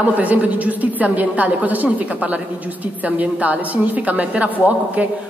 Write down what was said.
Per esempio di giustizia ambientale. Cosa significa parlare di giustizia ambientale? Significa mettere a fuoco che